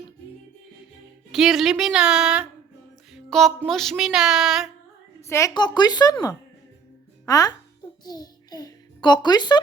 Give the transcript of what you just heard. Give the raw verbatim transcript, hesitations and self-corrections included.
Kirli Mina. Kokmuş Mina. Sen kokuysun mu? Ha? Kokuysun.